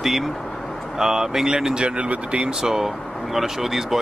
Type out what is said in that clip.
Team, England in general with the team. So I'm going to show these boys.